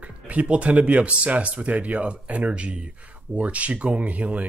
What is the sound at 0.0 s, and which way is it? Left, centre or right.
Speech, right.